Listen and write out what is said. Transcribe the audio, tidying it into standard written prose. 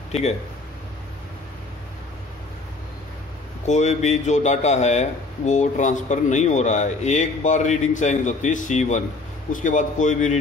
ठीक है, कोई भी जो डाटा है वो ट्रांसफ़र नहीं हो रहा है। एक बार रीडिंग चेंज होती है C1, उसके बाद कोई भी।